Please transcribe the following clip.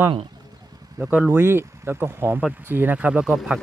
ง แล้วก็ลุยแล้วก็หอมผักชีนะครับ แล้วก็ผัก